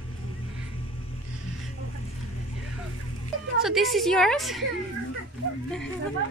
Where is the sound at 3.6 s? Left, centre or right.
Centre.